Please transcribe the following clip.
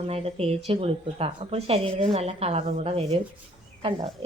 നന്നായിട്ട് തേച്ച് കുളിക്കൂട്ടോ. അപ്പോൾ ശരീരത്തിന് നല്ല കളറും കൂടെ വരും. കണ്ടോ?